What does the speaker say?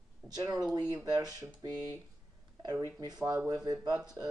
Generally there should be a readme file with it, but